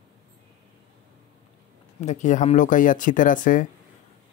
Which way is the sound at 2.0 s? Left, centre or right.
Left.